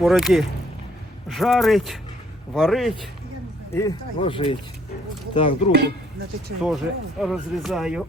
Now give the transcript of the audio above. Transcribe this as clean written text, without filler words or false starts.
Сковороді жарить, варить і ложить. Так, другу теж розрізаю.